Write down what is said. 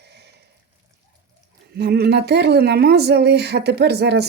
Натерли, намазали, а тепер зараз.